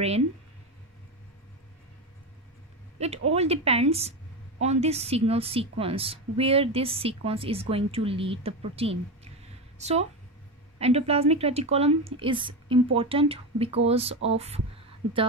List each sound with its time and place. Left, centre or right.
3.0 s a woman's voice: centre